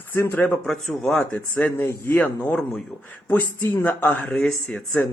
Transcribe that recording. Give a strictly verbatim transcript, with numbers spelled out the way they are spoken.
З цим треба працювати, це не є нормою. Постійна агресія — це